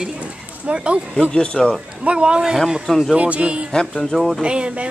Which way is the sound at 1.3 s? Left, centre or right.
Centre.